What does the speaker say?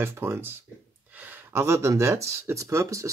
Points. Other than that, its purpose is